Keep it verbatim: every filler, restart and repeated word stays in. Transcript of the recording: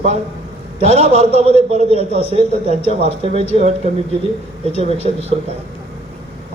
पण त्यांना भारतामध्ये परत यायचं असेल तर त्यांच्या वास्तव्याची अट कमी केली, याच्यापेक्षा दुसरं काय?